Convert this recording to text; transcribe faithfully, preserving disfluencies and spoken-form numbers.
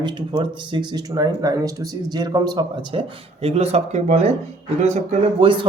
Is to four, six is to nine, nine is to six, যেরকম সব আছে, এগুলো সবকে বলে এগুলো সবকে বলে বৈষম্য।